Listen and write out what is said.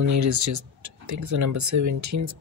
Need is just, I think it's the number 17.